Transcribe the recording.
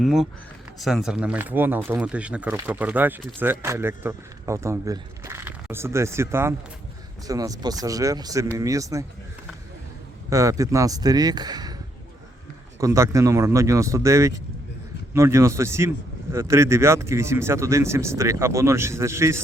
Сенсорний мультифон, автоматична коробка передач, і це електроавтомобіль. Mercedes Citan, це у нас пасажир, семимісний, 15 рік. Контактний номер 099 097 3 дев'ятки 81 73 або 066.